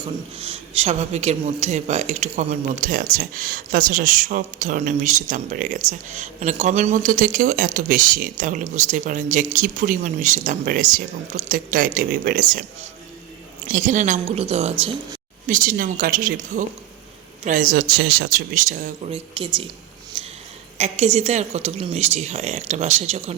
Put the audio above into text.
এখন স্বাভাবিকের মধ্যে বা একটু কমের মধ্যে আছে। তাছাড়া সব ধরনের মিষ্টির দাম বেড়ে গেছে, মানে কমের মধ্যে থেকেও এত বেশি, তাহলে বুঝতেই পারেন যে কী পরিমাণ মিষ্টির দাম বেড়েছে এবং প্রত্যেকটা আইটেমই বেড়েছে। এখানে নামগুলো দেওয়া আছে। মিষ্টির নাম কাটারি ভোগ, প্রাইস হচ্ছে 720 টাকা করে কেজি। এক কেজিতে আর কতগুলো মিষ্টি হয় একটা বাসায় যখন।